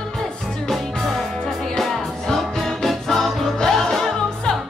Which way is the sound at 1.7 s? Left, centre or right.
Centre.